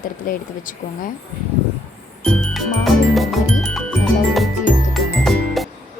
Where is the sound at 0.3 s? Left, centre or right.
Left.